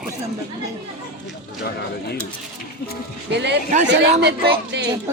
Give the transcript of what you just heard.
Tapos ng birthday. Forgot how to eat it. Yan, salamat po. Birthday.